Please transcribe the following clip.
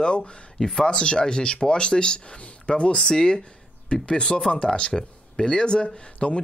E faço as respostas para você, pessoa fantástica. Beleza? Então, muito